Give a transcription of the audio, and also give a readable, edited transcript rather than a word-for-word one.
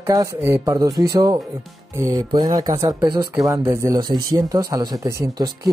Vacas pardo suizo pueden alcanzar pesos que van desde los 600 a los 700 kilos.